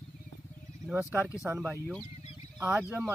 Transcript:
नमस्कार किसान भाइयों, आज हम